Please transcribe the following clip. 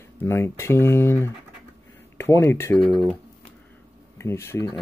19, 22. Can you see?